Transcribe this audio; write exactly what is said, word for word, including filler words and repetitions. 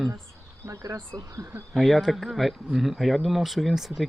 У нас на красу. А я так, а, мгм, а я думав, що він все-таки.